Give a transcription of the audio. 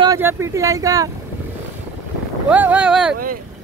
ये PTI का। ओए ओए ओए।